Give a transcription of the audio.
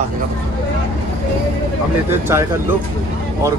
हम लेते हैं चाय का लुत्फ और।